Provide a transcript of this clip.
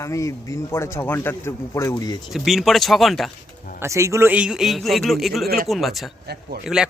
আমি বিন পরে 6 ঘন্টার উপরে উড়িয়েছি। বিন পরে 6 ঘন্টা। আচ্ছা, এইগুলো এগুলো এগুলো এগুলো কোন বাচ্চা? এক পর। এগুলো এক।